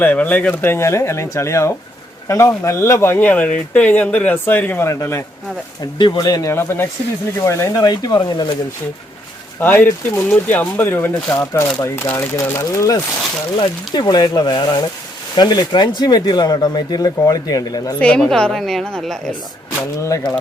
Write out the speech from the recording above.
അല്ലേ? വെള്ളയൊക്കെ എടുത്തു കഴിഞ്ഞാൽ അല്ലെങ്കിൽ ചളിയാവും. കണ്ടോ, നല്ല ഭംഗിയാണ്. ഇട്ട് കഴിഞ്ഞാൽ എന്ത് രസമായിരിക്കും പറയട്ടെ, അല്ലേ? അതെ. അടിപൊളി തന്നെയാണ്. അപ്പൊ നെക്സ്റ്റ് പീസിലേക്ക് പോയാലും അതിന്റെ റേറ്റ് പറഞ്ഞില്ലല്ലോ ജംഷി. 1350 രൂപന്റെ ചാർട്ടാണ് കേട്ടോ ഈ കാണിക്കുന്നത്. നല്ല നല്ല അടിപൊളിയായിട്ടുള്ള വെയറാണ്. കണ്ടില്ലേ, ക്രഞ്ചി മെറ്റീരിയൽ ആണ് കേട്ടോ. മെറ്റീരിയലിന്റെ ക്വാളിറ്റി കണ്ടില്ലേ? നല്ല സെയിം കളർ തന്നെയാണ്, നല്ല യെല്ലോ. നല്ല കളർ.